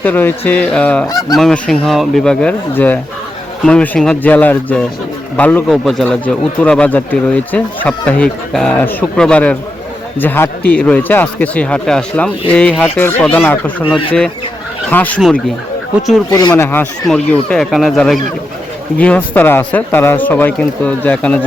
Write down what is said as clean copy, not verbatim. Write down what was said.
রয়েছে ময়মনসিংহ বিভাগের যে ময়মনসিংহ জেলার যে ভালুকা উপজেলার যে উতুরা বাজারটি রয়েছে, সাপ্তাহিক শুক্রবারের যে হাটটি রয়েছে, আজকে সেই হাটে আসলাম। এই হাটের প্রধান আকর্ষণ হচ্ছে হাঁস মুরগি। প্রচুর পরিমাণে হাঁস মুরগি উঠে। এখানে যারা গৃহস্থরা আছে তারা সবাই কিন্তু যে এখানে।